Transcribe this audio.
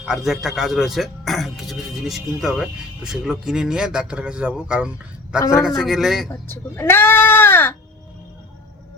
আর যে একটা কাজ রয়েছে, কিছু কিছু জিনিস কিনতে হবে, তো সেগুলো কিনে নিয়ে ডাক্তারের কাছে যাব। কারণ ডাক্তারের কাছে গেলে না।